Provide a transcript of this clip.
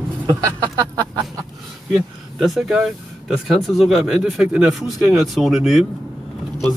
Hier, das ist ja geil. Das kannst du sogar im Endeffekt in der Fußgängerzone nehmen.